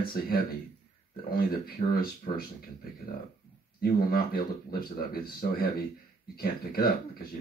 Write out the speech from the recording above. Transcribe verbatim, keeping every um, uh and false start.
Immensely heavy that only the purest person can pick it up. You will not be able to lift it up. It is so heavy you can't pick it up because you.